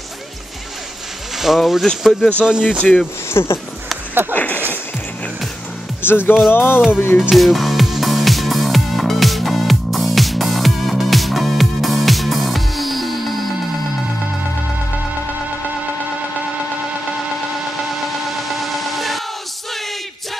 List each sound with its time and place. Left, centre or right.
1.3 s speech: centre
2.4 s speech: centre
2.8 s speech: left
3.3 s speech: left
4.3 s speech: left
6.0 s speech: left
7.3 s music: centre
17.6 s music: centre